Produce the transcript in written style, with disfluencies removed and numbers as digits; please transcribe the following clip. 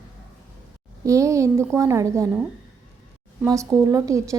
ఎందుకు అని అడిగాను. మా స్కూల్లో టీచర్.